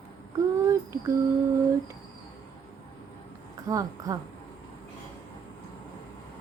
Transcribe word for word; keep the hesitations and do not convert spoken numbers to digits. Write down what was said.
Good good. खा खा.